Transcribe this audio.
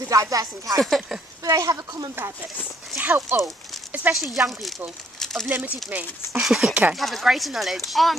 Diverse in character, but they have a common purpose: to help all, especially young people of limited means, have a greater knowledge.